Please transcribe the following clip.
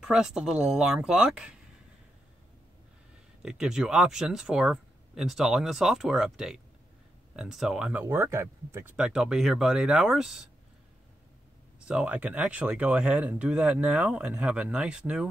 Press the little alarm clock. It gives you options for installing the software update. And so I'm at work. I expect I'll be here about 8 hours. So I can actually go ahead and do that now and have a nice new